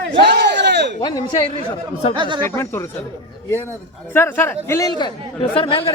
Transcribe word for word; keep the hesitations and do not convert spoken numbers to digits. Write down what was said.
ಒಂದ್ ನಿಮಿಷ ಇರ್ರಿ ಸರ್, ಸ್ವಲ್ಪ ಸ್ಟೇಟ್ಮೆಂಟ್ ತೋರಿ sir. Sir sir ಇಲ್ಲ ಇಲ್ಲ ಸರ್, ಮೇಲ್ಗಡೆ.